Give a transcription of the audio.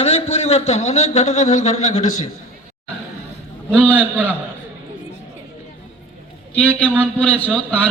অনেক পরিবর্তন, অনেক ঘটনা, ভুল ঘটনা ঘটেছে। মূল্যায়ন করা হয়, কে কেমন পড়েছ তার।